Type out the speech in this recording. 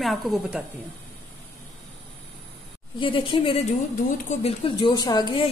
मैं आपको वो बताती हूँ। ये देखिए मेरे दूध को बिल्कुल जोश आ गया है।